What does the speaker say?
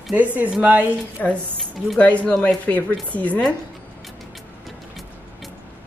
This is my, as you guys know, my favorite seasoning.